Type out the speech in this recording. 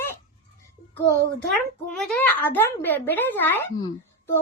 ধর্ম কমে যায়, আধর্ম বেড়ে যায়।